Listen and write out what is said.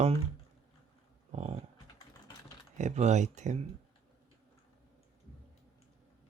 뭐 have item.